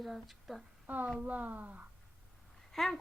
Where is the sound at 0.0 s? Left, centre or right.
Centre.